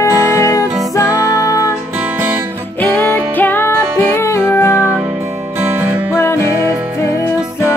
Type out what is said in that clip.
Song, it can't be wrong when it feels so.